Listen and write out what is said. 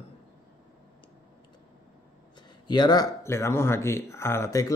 Y ahora le damos aquí a la tecla.